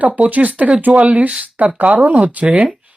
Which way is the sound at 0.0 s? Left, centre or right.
Right.